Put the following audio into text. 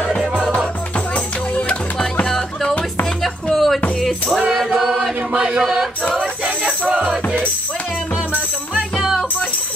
Ой, доню моя, хто у сенях ходить? Ой, доню моя, хто у сенях ходить? Ой, мама моя, убогих.